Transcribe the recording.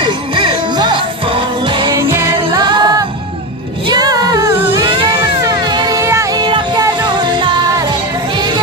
Falling in love you. 이게 무슨 일이야 이렇게 좋은 날에. 이게.